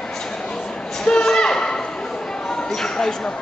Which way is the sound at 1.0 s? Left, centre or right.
Centre.